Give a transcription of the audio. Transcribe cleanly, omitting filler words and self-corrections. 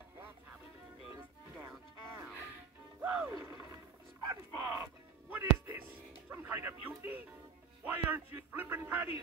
That's how we do things downtown. Woo! SpongeBob! What is this? Some kind of mutiny? Why aren't you flipping patties?